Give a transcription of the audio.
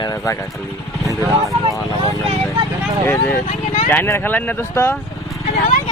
জায়গা খালি। এই যে চাইনার খেলেন না দোস্ত।